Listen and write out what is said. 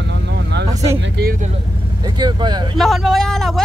No, nada. Así. Tenés que ir es que vaya. Mejor me voy a dar la vuelta.